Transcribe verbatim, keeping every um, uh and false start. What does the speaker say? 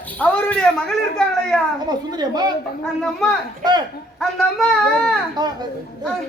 அவருடைய மகள் இருக்காங்களே ஐயா. ஆமா, சுந்தரி அம்மா. அந்த அம்மா, அந்த அம்மா. ஆ,